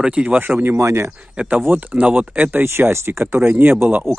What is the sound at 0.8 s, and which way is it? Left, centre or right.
Speech, right.